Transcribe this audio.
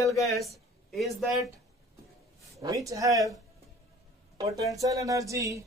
Gas is that which have potential energy.